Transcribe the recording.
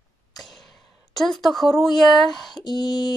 Często choruję i